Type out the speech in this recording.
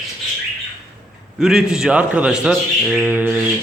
Üretici arkadaşlar.